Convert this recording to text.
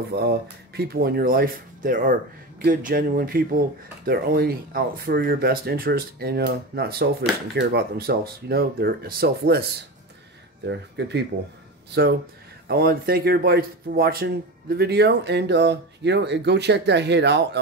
Of people in your life that are good, genuine people that are only out for your best interest and not selfish and care about themselves. You know, they're selfless. They're good people. So I want to thank everybody for watching the video, and you know, go check that head out.